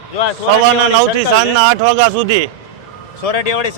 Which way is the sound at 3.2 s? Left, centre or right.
Left.